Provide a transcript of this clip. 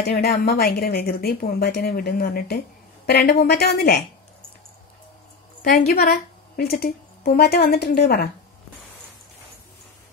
ഇവിടെ അമ്മ ഭയങ്കര വികൃതി, പൂമ്പാറ്റനെ വിടുന്ന് പറഞ്ഞിട്ട് ഇപ്പൊ രണ്ട് പൂമ്പാറ്റ വന്നില്ലേ? Thank you പറ, വിളിച്ചിട്ട് പൂമ്പാറ്റ വന്നിട്ടുണ്ട് പറ.